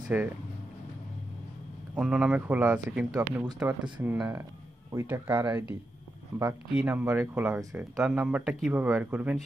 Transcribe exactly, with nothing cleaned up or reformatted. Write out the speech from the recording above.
অন্য নামে খোলা আছে, কিন্তু আপনি বুঝতে পারতেছেন না ওইটা কার আইডি বা কী নাম্বারে খোলা হয়েছে, তার নাম্বারটা কীভাবে বের করবেন।